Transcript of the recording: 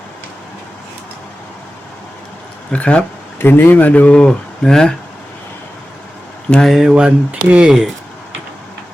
นะครับ ทีนี้มาดูนะ ในวันที่